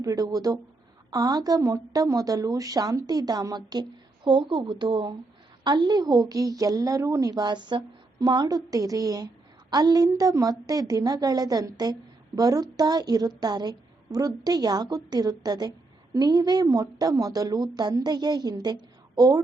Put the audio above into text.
ಬಿಡುವುದು. ಆಗ ಮೊಟ್ಟ ಮೊದಲು ಶಾಂತಿಧಾಮಕ್ಕೆ ಹೋಗುವುದು. ಅಲ್ಲಿ ಹೋಗಿ ಎಲ್ಲರೂ ನಿವಾಸ ಮಾಡುತ್ತೀರಿ. ಅಲ್ಲಿಂದ ಮತ್ತೆ ದಿನಗಳೆದಂತೆ ಬರುತ್ತಾ ಇರುತ್ತಾರೆ, ವೃದ್ಧಿಯಾಗುತ್ತಿರುತ್ತದೆ. ನೀವೇ ಮೊಟ್ಟ ಮೊದಲು ತಂದೆಯ ಹಿಂದೆ.